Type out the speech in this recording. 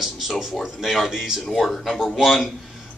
And so forth, and they are these in order. Number one,